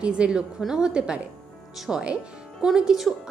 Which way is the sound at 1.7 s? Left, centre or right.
Centre.